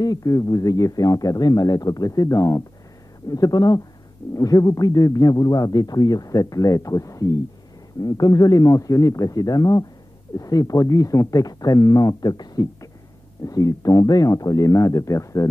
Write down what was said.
Que vous ayez fait encadrer ma lettre précédente. Cependant, je vous prie de bien vouloir détruire cette lettre-ci. Comme je l'ai mentionné précédemment, ces produits sont extrêmement toxiques. S'ils tombaient entre les mains de personnes